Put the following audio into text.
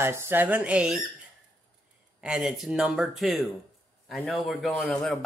7/8, and it's number 2. I know we're going a little.